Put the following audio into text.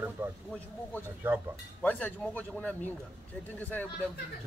Chimwe chimoko Jabba. Waisa chimoko chekuna Mhinga chaitengesa yaibuda mufiriji.